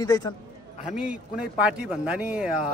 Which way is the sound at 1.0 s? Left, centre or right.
Centre.